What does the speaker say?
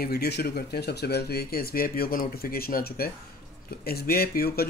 Video शुरू करते हैं। सबसे पहले तो ये कि SBI PO का नोटिफिकेशन आ चुका है। तो SBI PO का।